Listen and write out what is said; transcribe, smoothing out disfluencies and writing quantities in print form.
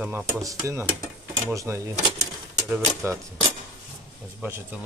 Сама пластина, можна її перевертати. Ось бачите.